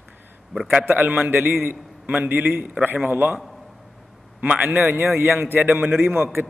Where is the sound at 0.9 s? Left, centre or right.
Right.